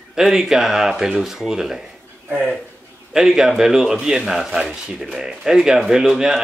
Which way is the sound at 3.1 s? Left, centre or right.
Centre.